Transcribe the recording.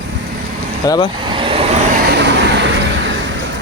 બરાબર.